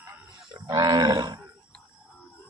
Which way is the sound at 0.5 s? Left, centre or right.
Right.